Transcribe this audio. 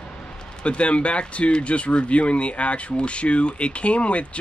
But then back to just reviewing the actual shoe, it came with